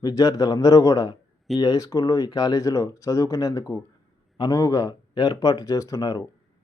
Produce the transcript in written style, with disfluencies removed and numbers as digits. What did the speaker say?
విద్యార్థులందరూ కూడా ఈ హై స్కూల్లో, ఈ కాలేజీలో చదువుకునేందుకు అనువుగా ఏర్పాట్లు చేస్తున్నారు.